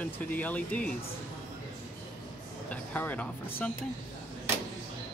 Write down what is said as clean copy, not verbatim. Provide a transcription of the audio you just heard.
To the LEDs? Did I power it off or something?